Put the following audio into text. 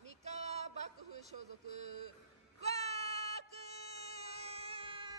三河幕府所属ワーク。